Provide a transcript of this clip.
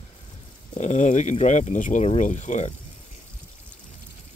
They can dry up in this weather really quick.